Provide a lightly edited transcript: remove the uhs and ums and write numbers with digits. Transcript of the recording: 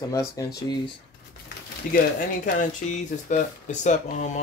Some Mexican cheese. You got any kind of cheese except.